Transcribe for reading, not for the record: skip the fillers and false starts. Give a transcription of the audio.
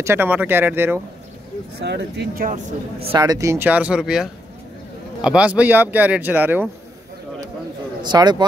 अच्छा टमाटर क्या रेट दे रहे हो? 350-400। 350-400 रुपया। अब्बास भाई आप क्या रेट चला रहे हो? 550।